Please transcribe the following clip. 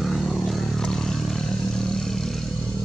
(no speech)